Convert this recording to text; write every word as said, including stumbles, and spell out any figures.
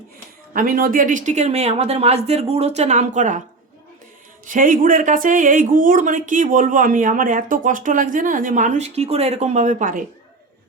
আমি নদিয়া ডিস্ট্রিক্টের মেয়ে, আমাদের মাছদের গুড় হচ্ছে নাম করা। সেই গুড়ের কাছে এই গুড় মানে কি বলবো আমি, আমার এত কষ্ট লাগছে না যে মানুষ কি করে এরকমভাবে পারে।